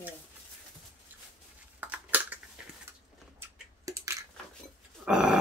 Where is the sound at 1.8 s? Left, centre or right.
Centre.